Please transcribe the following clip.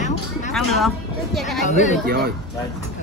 Ăn được không? Không biết đâu chị ơi.